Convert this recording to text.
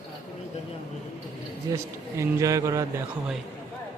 Just enjoy করা দেখো ভাই।